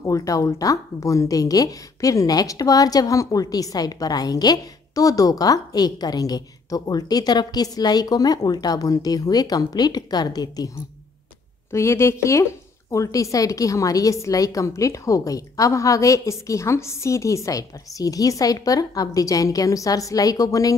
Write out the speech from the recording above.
उल्टा उल्टा बुन देंगे। फिर नेक्स्ट बार जब हम उल्टी साइड पर आएंगे तो 2 का 1 करेंगे। तो उल्टी तरफ की सिलाई को मैं उल्टा बुनते हुए कंप्लीट कर देती हूँ। तो ये देखिए उल्टी साइड की हमारी ये सिलाई कंप्लीट हो गई। अब आ गए इसकी हम सीधी साइड पर। सीधी साइड पर अब डिजाइन के अनुसार सिलाई को बुनेंगे।